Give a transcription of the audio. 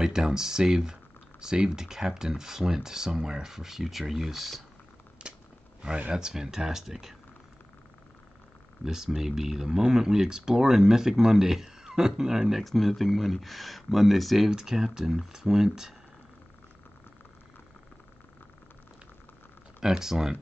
Write down saved Captain Flint somewhere for future use. All right, that's fantastic. This may be the moment we explore in Mythic Monday. Our next Mythic Monday saved Captain Flint. Excellent.